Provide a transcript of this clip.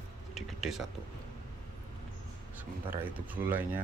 Jadi gede satu. Sementara itu blue lainnya.